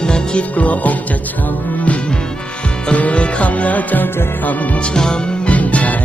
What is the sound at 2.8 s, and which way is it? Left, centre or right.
Music, left.